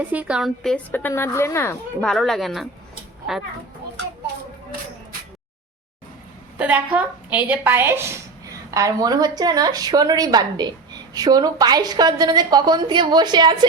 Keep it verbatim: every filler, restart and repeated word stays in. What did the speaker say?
কারণ তেজপাতা না দিলে না ভালো লাগে না। আর তো দেখো এই যে পায়েস, আর মনে হচ্ছে না সোনুরই বার্থডে। সোনু পায়েস খাওয়ার জন্য যে কখন থেকে বসে আছে।